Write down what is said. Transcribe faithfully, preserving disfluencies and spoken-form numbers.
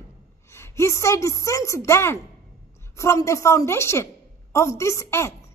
He said, since then, from the foundation of this earth.